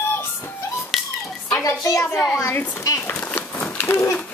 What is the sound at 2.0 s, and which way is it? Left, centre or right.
Speech, centre.